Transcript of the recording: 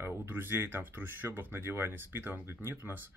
у друзей там в трущобах на диване спит, а он говорит, нет, у нас.